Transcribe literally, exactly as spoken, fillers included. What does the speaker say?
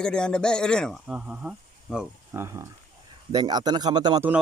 එකට යන්න බෑ, එරෙනවා. ආහා. ඔව්. ආහා. දැන් අතන කමත මතුණා.